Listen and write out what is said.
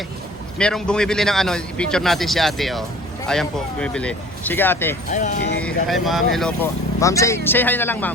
Merong bumibili ng ano, i-picture natin si ate, oh. Ayan po, bumibili. Sige ate. Hi, ma'am. Hi ma'am, hello po. Ma'am, say hi na lang, ma'am.